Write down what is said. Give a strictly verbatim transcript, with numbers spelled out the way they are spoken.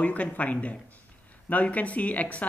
You can find that. Now you can see X.